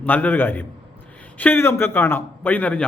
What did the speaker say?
നല്ലൊരു കാര്യം. ശരി, നമുക്ക് കാണാം വൈകുന്നേരം.